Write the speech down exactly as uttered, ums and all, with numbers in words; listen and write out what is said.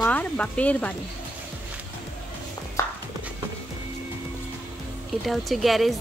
আমার বাপের বাড়ি। এটা হচ্ছে গ্যারেজ।